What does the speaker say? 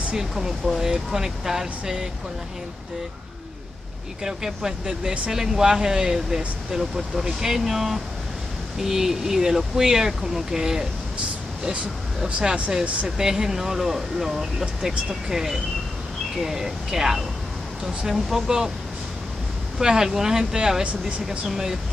Como poder conectarse con la gente. Y creo que pues desde ese lenguaje de lo puertorriqueño y de lo queer, como que eso, o sea, se tejen, ¿no?, los textos que hago. Entonces un poco, pues alguna gente a veces dice que son medio